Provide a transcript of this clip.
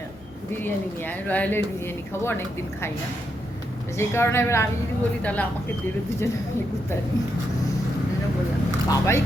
বিরিয়ানি নিয়ে আয়, রয়্যালের বিরিয়ানি খাবো, অনেকদিন খাই না। সেই কারণে এবার আমি যদি বলি তাহলে আমাকে দেবে দুজনে মিলে গুতানি। বললাম বাবাই।